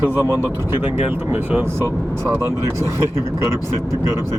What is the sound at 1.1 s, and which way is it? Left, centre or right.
Speech, right.